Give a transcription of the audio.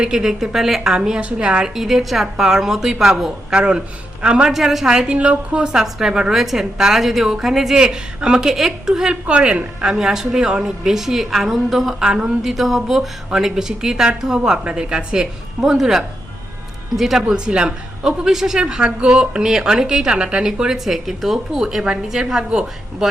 দেখতে পেলে আমি আসলে আর ঈদের চাঁদ পাওয়ার মতোই পাবো, কারণ আমার যারা 3.5 লক্ষ সাবস্ক্রাইবার রয়েছেন তারা যদি ওখানে যে আমাকে একটু হেল্প করেন, আমি আসলে অনেক বেশি আনন্দিত হব, অনেক বেশি কৃতার্থ হব আপনাদের কাছে। বন্ধুরা, যেটা বলছিলাম, অপু বিশ্বাসের ভাগ্য নিয়ে অনেকেই টানাটানি করেছে, কিন্তু অপু এবার নিজের ভাগ্য।